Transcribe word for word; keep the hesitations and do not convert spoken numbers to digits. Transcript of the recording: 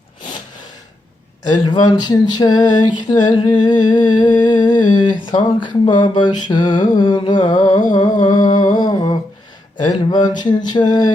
Elvan çiçekleri takma başına, elvan çiçek.